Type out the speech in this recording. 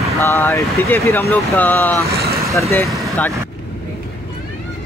ठीक है, फिर हम लोग करते स्टार्ट।